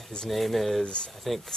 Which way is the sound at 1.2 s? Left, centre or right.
Centre.